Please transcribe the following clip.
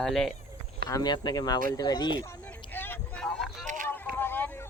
তাহলে আমি আপনাকে মা বলতে পারি? অবশ্যই বলতে পারেন।